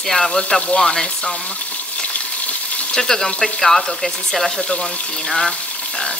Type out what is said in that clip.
Sia la volta buona, insomma. Certo che è un peccato che si sia lasciato con Tina, eh. Cioè, nel